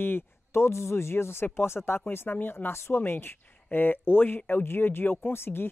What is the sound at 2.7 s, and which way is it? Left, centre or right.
Speech, left.